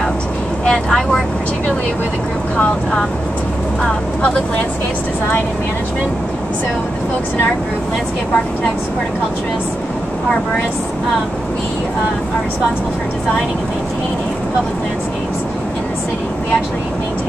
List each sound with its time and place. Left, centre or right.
0.7 s speech: centre